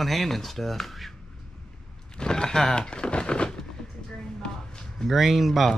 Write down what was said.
One-handing stuff. It's a green box. Green box.